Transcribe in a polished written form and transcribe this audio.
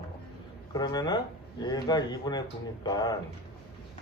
그러면은 얘가 2분의 9니까.